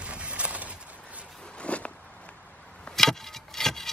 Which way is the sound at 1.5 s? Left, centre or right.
Left.